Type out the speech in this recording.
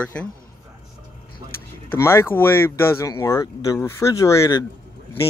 Working. The microwave doesn't work. The refrigerator